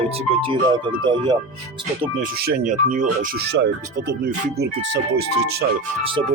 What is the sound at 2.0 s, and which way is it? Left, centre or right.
Speech, right.